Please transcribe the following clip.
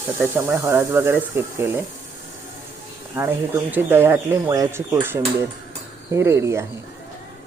तर त्याच्यामुळे हळद वगैरे स्किप केले. आणि ही तुमची दह्यातली मुळ्याची कोशिंबीर ही रेडी आहे.